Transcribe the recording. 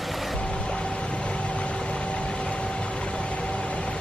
(no speech)